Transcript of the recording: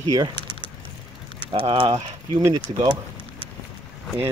Here a few minutes ago, and